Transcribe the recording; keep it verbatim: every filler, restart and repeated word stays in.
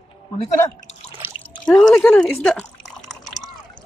Huli ko na. Huli ka na, isda.